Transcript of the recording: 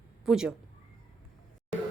পুজো।